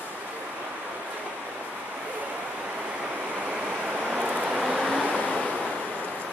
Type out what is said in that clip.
(no speech)